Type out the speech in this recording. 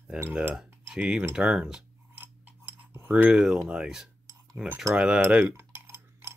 And she even turns real nice. I'm going to try that out.